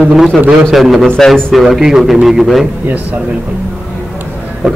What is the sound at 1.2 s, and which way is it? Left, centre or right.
Speech, centre.